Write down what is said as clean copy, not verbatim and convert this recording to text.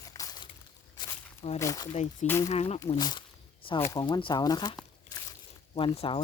ว่าได้สีห่างๆเนาะมื้อนี้เสาร์ของวันเสาร์นะคะ วันเสาร์